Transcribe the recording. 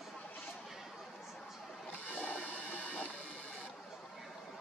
(no speech)